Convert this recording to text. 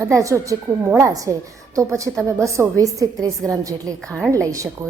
કદાચ જો ચીકુ મોળા છે તો પછી તમે 220થી 30 ગ્રામ જેટલી ખાંડ લઈ શકો.